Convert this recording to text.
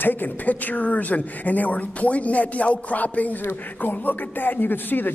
Taking pictures, and they were pointing at the outcroppings. They were going, look at that. And you could see the